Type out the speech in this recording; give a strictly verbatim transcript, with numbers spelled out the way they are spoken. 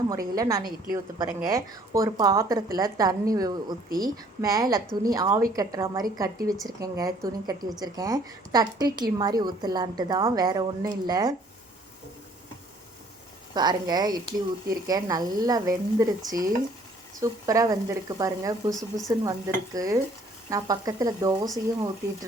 முறையில் நான் இட்லி ஊற்ற போகிறேங்க. ஒரு பாத்திரத்தில் தண்ணி ஊற்றி மேலே துணி ஆவி கட்டுற மாதிரி கட்டி வச்சுருக்கேங்க. துணி கட்டி வச்சுருக்கேன். தட்டு இட்லி மாதிரி ஊற்றலான்ட்டு தான், வேறு ஒன்றும் இல்லை. பாருங்கள், இட்லி ஊற்றிருக்கேன். நல்லா வெந்துருச்சு. சூப்பராக வெந்திருக்கு பாருங்கள். புசு புசுன்னு வந்திருக்கு. நான் பக்கத்தில் தோசையும் ஊற்றிட்டு.